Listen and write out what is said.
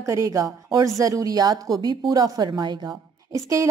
करेगा और ज़रूरियात को भी पूरा फरमाएगा। इसके।